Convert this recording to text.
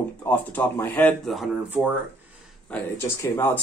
Off the top of my head, the 104, it just came out.